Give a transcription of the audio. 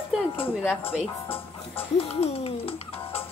Don't give me that face.